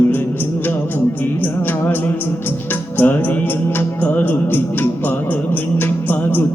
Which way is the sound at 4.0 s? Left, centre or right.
Left.